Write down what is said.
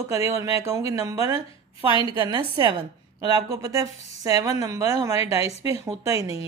करे और मैं कहूँ कि नंबर फाइंड करना है 7, और आपको पता है 7 नंबर हमारे डाइस पे होता ही नहीं है।